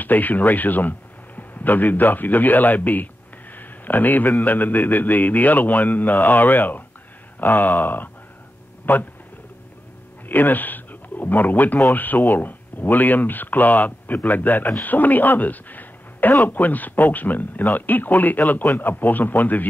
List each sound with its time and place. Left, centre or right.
0.0 s speech: left
10.2 s speech: left